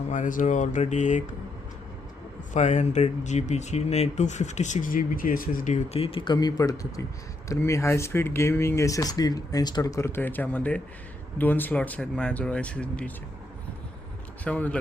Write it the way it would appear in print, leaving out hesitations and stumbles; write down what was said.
माझ्याजवळ ऑलरेडी एक 500 GBची, नाही, 256 GBची SSD होती, ती कमी पडत होती. तर मी high speed gaming SSD install करतो. याच्यामध्ये दोन स्लॉट्स आहेत माझ्याजवळ SSDचे, समजलं?